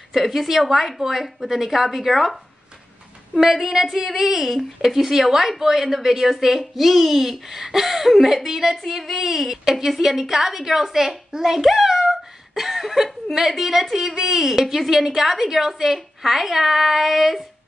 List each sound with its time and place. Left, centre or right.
0.1 s a woman's voice: centre
3.3 s a woman's voice: centre